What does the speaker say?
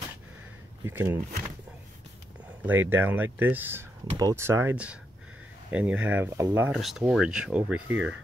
You can lay it down like this, both sides, and you have a lot of storage over here.